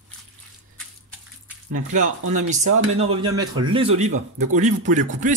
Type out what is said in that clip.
Donc là, on a mis ça. Maintenant, on va venir mettre les olives. Donc olives, vous pouvez les couper.